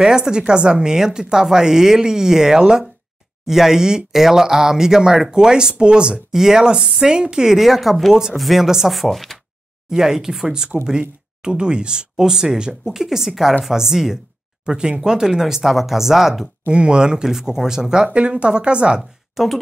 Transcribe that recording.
Festa de casamento e tava ele e ela, e aí ela, a amiga marcou a esposa, e ela sem querer acabou vendo essa foto. E aí que foi descobrir tudo isso. Ou seja, o que que esse cara fazia? Porque enquanto ele não estava casado, um ano que ele ficou conversando com ela, ele não estava casado. Então tudo